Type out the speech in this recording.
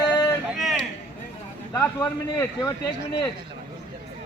Last 1 minute, शेवटचे 1 minute.